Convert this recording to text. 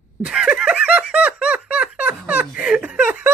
Okay.